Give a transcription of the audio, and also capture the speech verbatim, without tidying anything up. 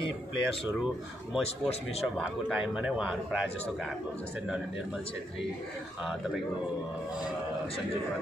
प्लेयर्सहरू म sports minister भएको टाइममा नै उहाँहरू प्रायः जस्तो गएको, जस्तै निर्मल छेत्री, तपाईँको सञ्जीव।